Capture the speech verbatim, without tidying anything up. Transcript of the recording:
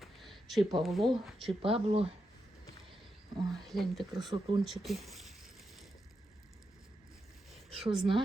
Чи Павло, чи Пабло. О, гляньте, красотунчики. Що знаю.